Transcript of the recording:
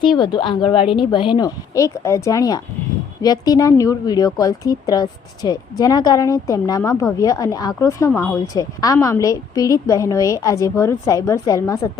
થી વધુ આંગણવાડીની બહેનો એક અજાણ્યા વ્યક્તિના ન્યૂડ વિડીયો કોલથી ત્રસ્ત છે, જેના કારણે તેમનામાં ભય અને આક્રોશનો માહોલ છે. આ મામલે પીડિત બહેનોએ આજે ભરૂચ સાયબર સેલમાં.